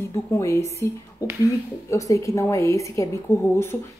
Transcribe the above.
Com esse. O bico, eu sei que não é esse, que é bico russo.